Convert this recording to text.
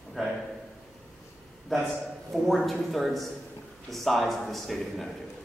Okay? That's 4 2/3 the size of the state of Connecticut.